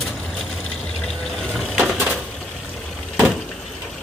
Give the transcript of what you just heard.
(no speech)